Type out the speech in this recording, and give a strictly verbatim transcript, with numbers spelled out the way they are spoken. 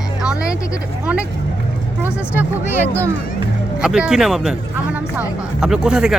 অনলাইনে টিকিট অনেক প্রসেসটা খুবই একদম। আপনার কি নাম আপনার? আমার নাম সাউফা। আপনি কোথা থেকে?